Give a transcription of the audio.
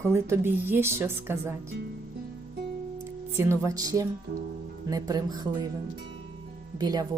Коли тобі є що сказать, цінувачем непримхливим біля.